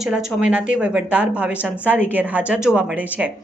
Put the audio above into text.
છેલ્લા 6 મહિનાથી વહીવટદાર ભાવેશ અંસારી ગેરહાજર જોવા મળે છે.